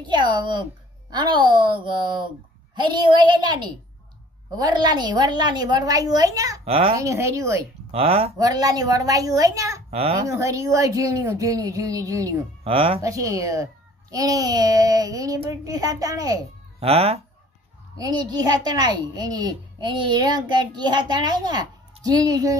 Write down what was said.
આનો હરી હોય એનાની વરલાની વરવાયું હોય ને, એની હરી હોય. વરલાની વરવાયું હોય ને, એનું હરી હોય ઝીણ્યું ઝીણ્યું ઝીણ્યું ઝીણ્યું. પછી એની ટીહા તણાય. એની ટીહા તણાય, એની રંગ ટીહા તણાય ને ઝીણ્યું ઝીણ્યું.